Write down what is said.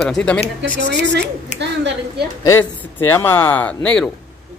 Esperancita, mire. Se llama negro.